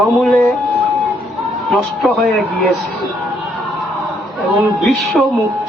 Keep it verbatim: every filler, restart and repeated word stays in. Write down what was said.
সমূলে নষ্ট হয়ে গিয়েছে এবং বিশ্ব মুক্তি।